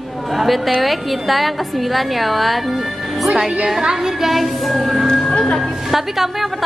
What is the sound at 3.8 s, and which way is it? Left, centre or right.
Music, right.